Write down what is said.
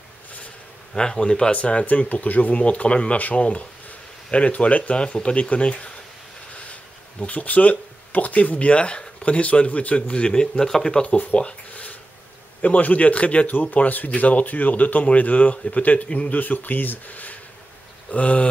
Hein, on n'est pas assez intime pour que je vous montre quand même ma chambre et mes toilettes, hein, faut pas déconner. Donc sur ce, portez-vous bien, prenez soin de vous et de ceux que vous aimez, n'attrapez pas trop froid. Et moi je vous dis à très bientôt pour la suite des aventures de Tomb Raider et peut-être une ou deux surprises.